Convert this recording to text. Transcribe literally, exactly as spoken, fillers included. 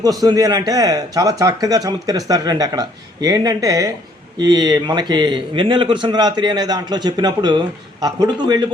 వస్తుంది అని అంటే చాలా చక్కగా చమత్కరిస్తారండి అక్కడ. ఏంటంటే ఈ మనకి వెన్నెల కురిసిన రాత్రి అనే దాంట్లో చెప్పినప్పుడు ఆ కొడుకు వెళ్ళిపో.